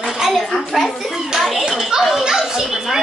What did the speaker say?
And if you press this button, oh no, she.